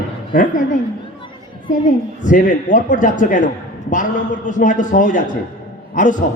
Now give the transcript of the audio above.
হ্যাঁ? 7। 7। 7। পরপর যাচ্ছ কেন? 12 নম্বর প্রশ্ন হয়তো সহজ আছে, আরো সহজ।